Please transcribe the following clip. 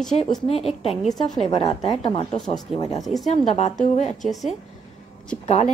उसमें एक टैंगी सा फ्लेवर आता है टमाटो सॉस की वजह से। इसे हम दबाते हुए अच्छे से चिपका लेंगे।